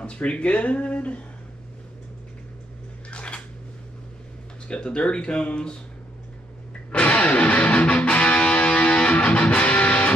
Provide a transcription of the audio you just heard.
It's pretty good. It's got the dirty tones.